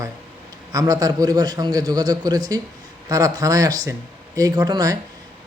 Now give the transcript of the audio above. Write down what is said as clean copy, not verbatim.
আমরা তার পরিবারের সঙ্গে যোগাযোগ করেছি, তারা থানায় আসছেন। এই ঘটনায়।